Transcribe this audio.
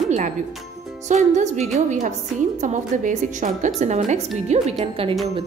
LabVIEW. So in this video we have seen some of the basic shortcuts. In our next video we can continue with